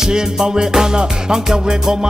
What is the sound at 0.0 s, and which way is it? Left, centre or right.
Music, centre.